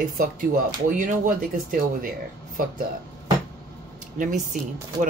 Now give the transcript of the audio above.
They fucked you up. Well, you know what? They could stay over there. Fucked up. Let me see. What